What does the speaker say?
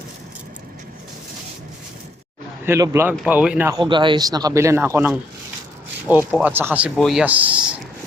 Hello vlog, pauwi na ako guys. Nakabili na ako ng upo at saka sibuyas.